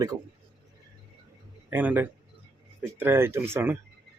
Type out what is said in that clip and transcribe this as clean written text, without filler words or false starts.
എങ്ങനെയുണ്ട്? ഇത്ര ഐറ്റംസാണ്.